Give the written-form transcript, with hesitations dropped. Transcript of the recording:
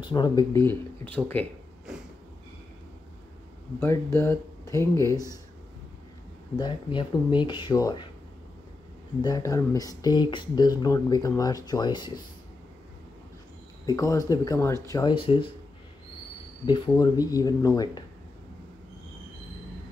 It's not a big deal. It's okay. But the thing is that we have to make sure that our mistakes does not become our choices, because they become our choices before we even know it.